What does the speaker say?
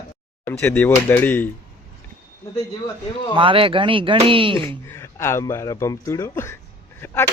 આમ છે દેવો દળી. મારે ગણી ગણી. આ મારા ભમતુડો. આ.